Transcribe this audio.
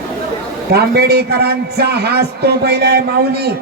तांबेडीकरांचा हाच तो बैल आहे माऊली.